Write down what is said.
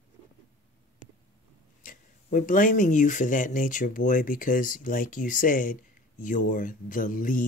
We're blaming you for that, Nature Boy, because, like you said, you're the leader.